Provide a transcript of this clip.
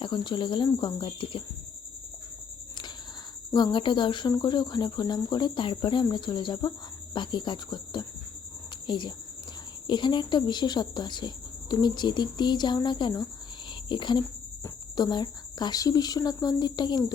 এখন চলে গেলাম গঙ্গার দিকে। গঙ্গাটা দর্শন করে ওখানে প্রণাম করে তারপরে আমরা চলে যাব বাকি কাজ করতে। এই যে এখানে একটা বিশেষত্ব আছে, তুমি যেদিক দিয়েই যাও না কেন এখানে তোমার কাশী বিশ্বনাথ মন্দিরটা কিন্তু।